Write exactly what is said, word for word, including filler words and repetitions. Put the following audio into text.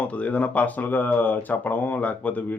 అవుతుంది. ఏదైనా పర్సనల్గా చెప్పడము లేకపోతే.